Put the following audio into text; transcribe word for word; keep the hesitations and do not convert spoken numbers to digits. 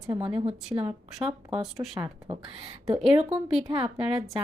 মনে হচ্ছিল আমার সব কষ্ট সার্থক। তো এরকম পিঠা আপনারা যা।